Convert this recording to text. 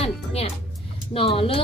เนี่ย หน่อเริ่